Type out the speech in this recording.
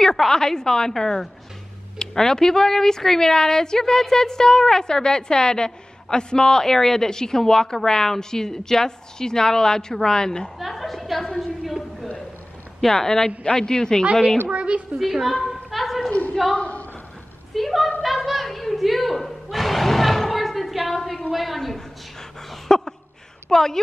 Your eyes on her. I know people are going to be screaming at us. Your vet said stall rest. Our vet said a small area that she can walk around. She's not allowed to run. That's what she does when she feels good. Yeah, and I do think, I think Ruby spooked her. See, Mom? That's what you don't. See, Mom? That's what you do when you have a horse that's galloping away on you. Well, you